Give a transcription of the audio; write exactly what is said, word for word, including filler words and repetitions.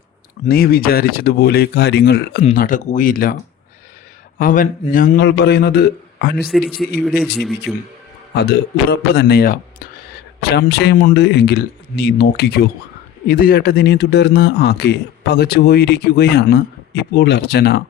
നീ വിചാരിച്ചതുപോലെ കാര്യങ്ങൾ നടക്കുകയില്ല. അവൻ ഞങ്ങൾ പറയുന്നത് അനുസരിച്ച് ഇവിടെ ജീവിക്കും, അത് ഉറപ്പ് തന്നെയാ. സംശയമുണ്ട് എങ്കിൽ നീ നോക്കിക്കോ. ഇത് കേട്ടതിനെ തുടർന്ന് ആകെ പകച്ചുപോയിരിക്കുകയാണ് ഇപ്പോൾ അർച്ചന.